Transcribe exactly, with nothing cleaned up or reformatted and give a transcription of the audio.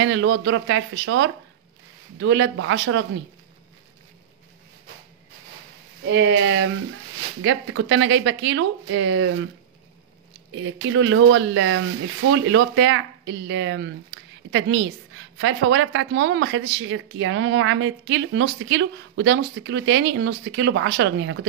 اللي هو الذرة بتاع الفشار دولت بعشرة جنيه. آم، جبت، كنت أنا جايبه كيلو، آم، كيلو اللي هو ال- الفول اللي هو بتاع ال- التدميس. فالفواله بتاعت ماما ما خدتش غير كيلو، يعني ماما عملت كيلو، نص كيلو، وده نص كيلو تاني، النص كيلو ب عشرة جنيه. أنا كنت.